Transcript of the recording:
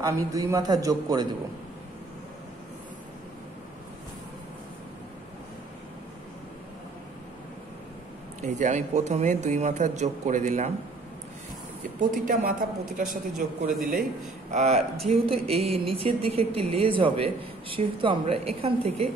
আমি দুই মাথা যোগ করে দেব। এই যে আমি প্রথমে দুই মাথা যোগ করে দিলাম, যে প্রতিটা মাথা প্রতিটার সাথে যোগ করে দিলেই, যেহেতু এই নিচের দিকে একটি লেজ হবে সেহেতু আমরা এখান থেকে